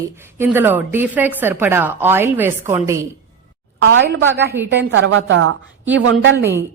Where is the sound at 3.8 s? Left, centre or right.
Right.